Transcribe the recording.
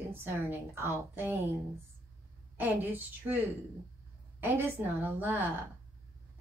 Concerning all things, and is true, and is not a lie.